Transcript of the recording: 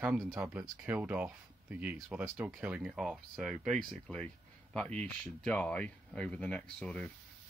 Campden tablets killed off the yeast. Well, they're still killing it off. So basically, that yeast should die over the next sort of